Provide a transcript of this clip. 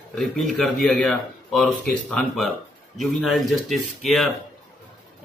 Repeal कर दिया गया और उसके स्थान पर juvenile justice care.